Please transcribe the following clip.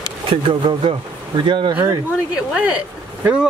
Okay, go, go, go. We got to hurry. I don't want to get wet. It'll